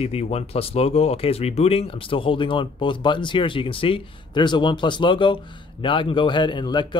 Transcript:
The OnePlus logo. Okay, it's rebooting. I'm still holding on both buttons here, as you can see. There's a OnePlus logo. Now I can go ahead and let go.